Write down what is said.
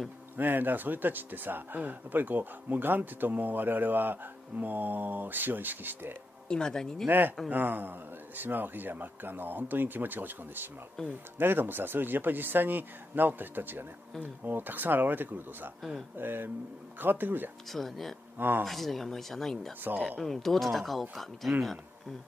ね、だからそういう人たちってさ、やっぱりこうもうがんって言うともう我々はもう死を意識していまだにね。ね、しまうわけじゃ、本当に気持ちが落ち込んでしまう。だけどもさ、そういうやっぱり実際に治った人たちがね、もうたくさん現れてくるとさ、変わってくるじゃん。そうだね。不治の病じゃないんだって。そう。どう戦おうかみたいな。